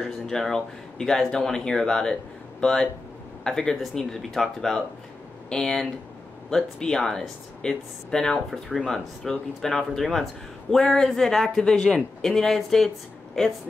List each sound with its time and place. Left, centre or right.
0.0 s speech: centre